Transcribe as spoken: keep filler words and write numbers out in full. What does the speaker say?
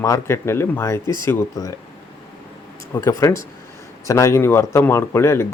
ಮಾರ್ಕೆಟ್ನಲ್ಲಿ ಮಾಹಿತಿ ಸಿಗುತ್ತದೆ. ಓಕೆ ಫ್ರೆಂಡ್ಸ್, ಚೆನ್ನಾಗಿ ನೀವು ಅರ್ಥ ಮಾಡ್ಕೊಳ್ಳಿ. ಅಲ್ಲಿ.